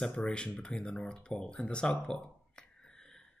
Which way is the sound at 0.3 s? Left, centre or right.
Left.